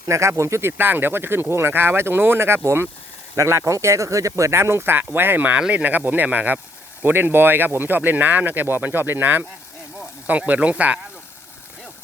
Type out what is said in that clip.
นะครับผมชุดติดตั้งเดี๋ยวก็จะขึ้นโครงหลังคาไว้ตรงนู้นนะครับผมหลักๆของแกก็คือจะเปิดน้ำลงสระไว้ให้หมาเล่นนะครับผมเนี่ยมาครับโกลเด้นบอยครับผมชอบเล่นน้ำนะแกบอกมันชอบเล่นน้ำ ต้องเปิดลงสระ